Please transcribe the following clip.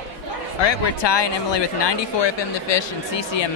All right, we're Ty and Emily with 94 FM The Fish and CCM.